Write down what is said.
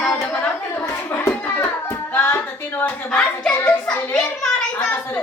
का आता 3 वर्ष भांडणं केले, आता तरी.